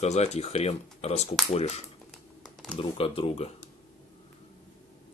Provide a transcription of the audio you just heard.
Сказать, их хрен раскупоришь друг от друга.